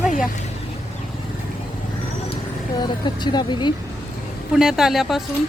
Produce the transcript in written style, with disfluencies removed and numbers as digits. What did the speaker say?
भैया. तर कच्ची दाबेली पुण्यात आल्यापासून.